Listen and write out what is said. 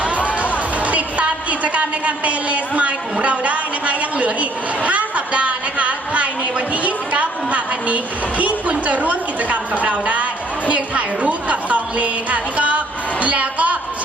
ติดตามกิจกรรมในแคมเปญเลสไมล์ของเราได้นะคะ ยังเหลืออีก 5 สัปดาห์นะคะ ภายในวันที่ 29 กุมภาพันธ์นี้ ที่คุณจะร่วมกิจกรรมกับเราได้ เพียงถ่ายรูปกับซองเลค่ะพี่ก้องแล้วก็